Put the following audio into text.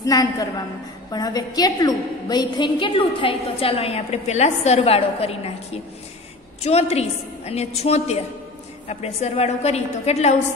સ્નાન કરવામાં. પણ હવે કેટલું બે થઈને કેટલું થાય? તો ચાલો, અહીંયા આપણે પહેલાં સરવાળો કરી નાખીએ. 34 અને 76 આપણે સરવાળો કરી તો કેટલા આવશે?